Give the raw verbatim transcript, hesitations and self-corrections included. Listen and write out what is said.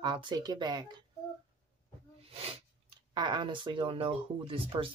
I'll take it back. I honestly don't know who this person